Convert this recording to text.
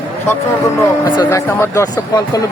সবসময়ের জন্য। আচ্ছা, যাক, আমার দর্শক কল করলে।